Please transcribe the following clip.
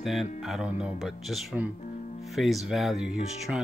I don't know, but just from face value, he was trying